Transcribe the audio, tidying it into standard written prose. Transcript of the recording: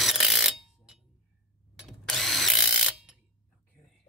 7, 8. Okay.